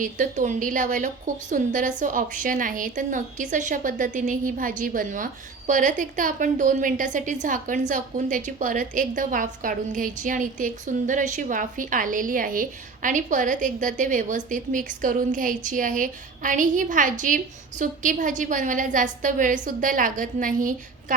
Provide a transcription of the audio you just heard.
तर तोंडी लावायला खूप सुंदर असं ऑप्शन आहे. तर नक्कीच अशा पद्धतीने ही भाजी बनवा. परत एकदा आपण 2 मिनिटासाठी झाकण झाकून त्याची परत एकदा वाफ काढून घ्यायची आणि इथे एक सुंदर अशी वाफ ही आलेली आहे आणि परत एकदा ते व्यवस्थित मिक्स करून घ्यायची आहे. आणि ही भाजी सुकी भाजी बनवायला जास्त वेळसुद्धा लागत नाही.